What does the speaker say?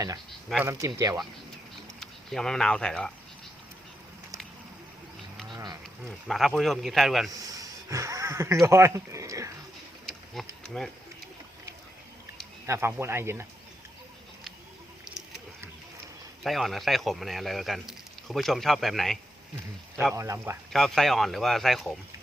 นะ นะ ก็น้ำจิ้มแจ่วอ่ะ ที่เอามะนาวใส่แล้วอะ มาครับคุณผู้ชมกินไส้ด้วยกัน ร้อน ไม่ อ่ะฟังบนไอเย็นนะ ไส้อ่อนกับไส้ขมอันไหนอะไรกัน คุณผู้ชมชอบแบบไหน ชอบ อ่อนล้ำกว่า ชอบไส้อ่อนหรือว่าไส้ขม